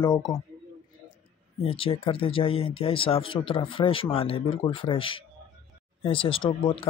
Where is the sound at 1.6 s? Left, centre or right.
Left.